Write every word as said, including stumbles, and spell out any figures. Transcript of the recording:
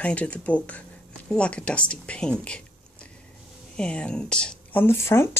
Painted the book like a dusty pink. And on the front